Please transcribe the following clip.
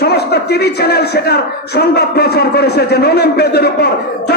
সমস্ত TV channel সেটার সংবাদ প্রচার করেছে যে নন এমপিওদের উপর।